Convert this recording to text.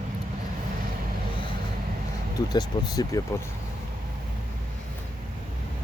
Tu też podsypię pod.